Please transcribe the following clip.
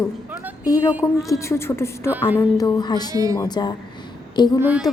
এই রকম কিছু ছোটো ছোটো আনন্দ, হাসি, মজা, এগুলোই তো।